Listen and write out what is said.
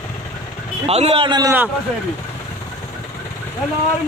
അതൊന്നും കാണല്ലോ. ശരി, എല്ലാരും.